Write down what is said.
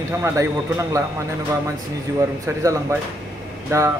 नोंथांमोना दायो हरथ'नांला, मानो होनोबा मानसिनि जिउआ रुंसारि जालांबाय। दा।